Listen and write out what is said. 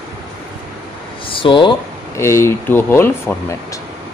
চ' এইটো হ'ল ফৰ্মেট।